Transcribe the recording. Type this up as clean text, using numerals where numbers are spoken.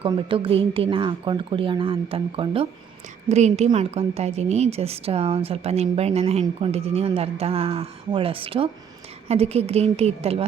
ಹಾಕ್ಕೊಂಬಿಟ್ಟು green ಟೀನ ಹಾಕ್ಕೊಂಡು ಕುಡಿಯೋಣ ಅಂತ ಅಂದ್ಕೊಂಡು ಗ್ರೀನ್ ಟೀ ಮಾಡ್ಕೊತಾ ಇದ್ದೀನಿ. ಜಸ್ಟ್ ಒಂದು ಸ್ವಲ್ಪ ನಿಂಬೆಹಣ್ಣನ್ನು ಹಿಂಡ್ಕೊಂಡಿದ್ದೀನಿ, ಒಂದು ಅರ್ಧ ಹೋಳಷ್ಟು. ಅದಕ್ಕೆ ಗ್ರೀನ್ ಟೀ ಇತ್ತಲ್ವ.